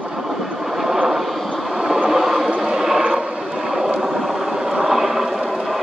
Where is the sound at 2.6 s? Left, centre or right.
Centre.